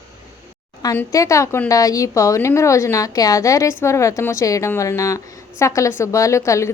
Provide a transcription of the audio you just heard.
అంతేకాకుండా ఈ పౌర్ణమి రోజున కేదారేశ్వర వ్రతము చేయడం వలన సకల శుభాలు కలుగు.